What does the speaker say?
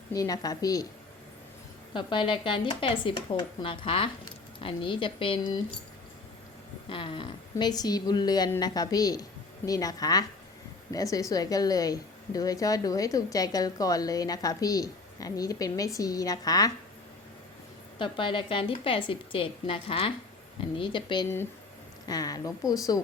นี่นะคะพี่ ต่อไปรายการที่ 86 นะคะ อันนี้จะเป็น แม่ชีบุญเรือนนะคะพี่ นี่นะคะ เดี๋ยวสวยๆกันเลย ดูให้ชอบดูให้ถูกใจกันก่อนเลยนะคะพี่ อันนี้จะเป็นแม่ชีนะคะ ต่อไปรายการที่ 87 นะคะ อันนี้จะเป็น หลวงปู่สุข